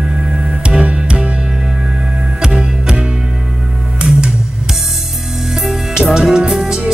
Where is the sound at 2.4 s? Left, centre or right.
Centre.